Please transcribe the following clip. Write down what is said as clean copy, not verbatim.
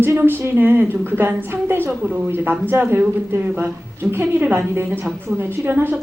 조진웅 씨는 좀 그간 상대적으로 이제 남자 배우분들과 좀 케미를 많이 내는 작품에 출연하셨.